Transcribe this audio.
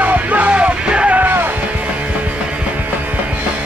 No, yeah!